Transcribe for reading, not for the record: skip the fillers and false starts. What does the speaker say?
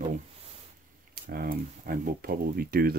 And we'll probably do the